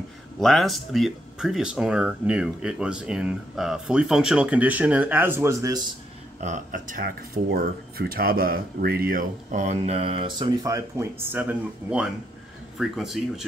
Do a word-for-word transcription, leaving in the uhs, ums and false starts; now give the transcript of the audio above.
Last, the previous owner knew it was in uh, fully functional condition, and as was this uh, Attack four Futaba radio on uh, seventy-five point seven one frequency, which